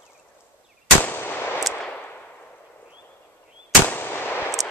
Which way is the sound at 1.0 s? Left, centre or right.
Left.